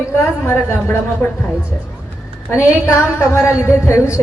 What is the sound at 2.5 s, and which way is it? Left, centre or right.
A woman's voice, left.